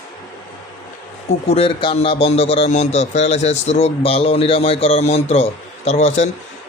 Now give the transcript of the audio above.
কুকুরের কান্না বন্ধ করার মন্ত্র, প্যারালাইসিস রোগ ভালো নিরাময় করার মন্ত্র। তারপর আছেন।